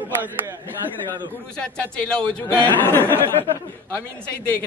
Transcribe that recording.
निकाल के दिखा दो। गुरु से अच्छा चेला हो चुका है। हम इनसे ही देख।